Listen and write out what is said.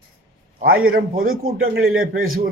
1000 பொதுக்கூட்டங்களிலே பேசுவது.